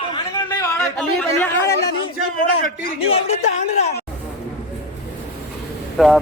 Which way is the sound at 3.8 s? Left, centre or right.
Left.